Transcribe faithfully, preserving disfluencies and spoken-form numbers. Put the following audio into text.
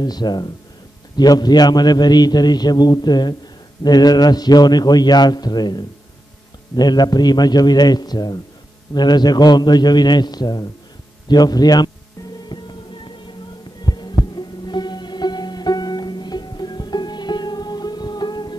Ti offriamo le ferite ricevute nelle relazioni con gli altri, nella prima giovinezza, nella seconda giovinezza. Ti offriamo.